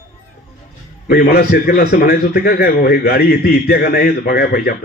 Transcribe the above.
म्हणजे मला शेतकऱ्याला असं म्हणायचं होतं का काय बाबा, ही गाडी येते येते का नाही बघायला पाहिजे आपण.